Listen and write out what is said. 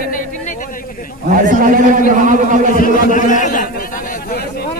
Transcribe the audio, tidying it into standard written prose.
और ऐसा लग रहा है कि महामुकाबले की शुरुआत हो गया।